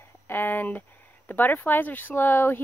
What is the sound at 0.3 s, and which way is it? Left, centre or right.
Speech, left.